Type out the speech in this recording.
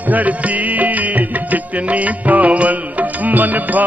धरती कितनी पावन मन।